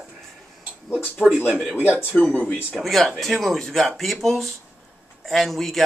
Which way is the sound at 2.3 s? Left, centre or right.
Left.